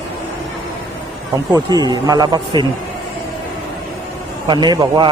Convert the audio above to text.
ของผู้ที่มารับวัคซีน วันนี้บอกว่า